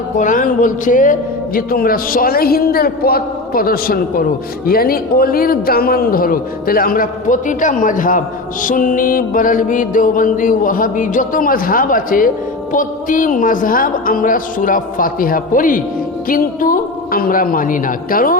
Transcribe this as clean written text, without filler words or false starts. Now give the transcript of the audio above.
কোরআন বলছে যে তোমরা সলেহিনদের পথ প্রদর্শন করো, ইয়ানি অলির দামান ধরো। তাহলে আমরা প্রতিটা মাযহাব, সুন্নি, বরেলভি, দেওবন্দি, ওয়াহাবি, যত মাযহাব আছে প্রতি মাযহাব আমরা সূরা ফাতিহা পড়ি, কিন্তু আমরা মানি না। কারণ